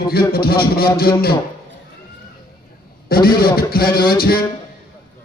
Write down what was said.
মুখের কথা শোনার জন্য অধীর অপেক্ষায় রয়েছেন।